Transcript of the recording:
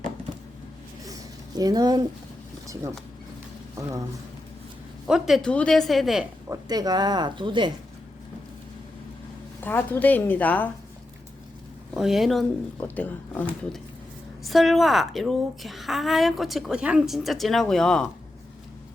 얘는 지금 꽃대 두 대, 세 대, 꽃대가 두 대, 다 두 대입니다. 얘는 꽃대가 두 대. 설화 이렇게 하얀 꽃이 꽃 향 진짜 진하고요.